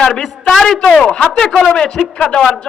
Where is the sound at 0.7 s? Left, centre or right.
Centre.